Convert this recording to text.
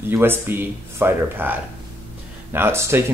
USB Fighterpad. Now it's taking